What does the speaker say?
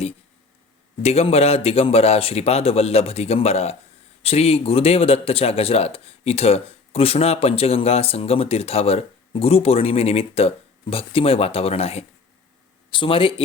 दिगंबरा दिगंबरा श्रीपाद वल्लभ दिगंबरा. श्री गुरुदेव दत्तच्या गजरात इथं कृष्णा पंचगंगा संगम तीर्थावर गुरुपौर्णिमेनिमित्त भक्तिमय वातावरण आहे. सुमारे.